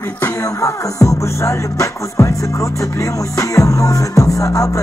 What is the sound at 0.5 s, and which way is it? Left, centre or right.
Music, left.